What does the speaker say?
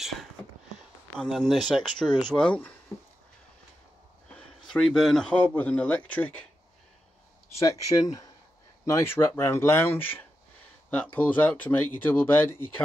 And then this extra as well. 3 burner hob with an electric section. Nice wrap round lounge. That pulls out to make your double bed.